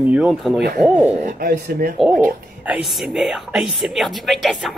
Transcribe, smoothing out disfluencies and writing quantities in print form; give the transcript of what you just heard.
Mieux en train de regarder. Oh. ASMR. Oh. ASMR, ASMR du magasin.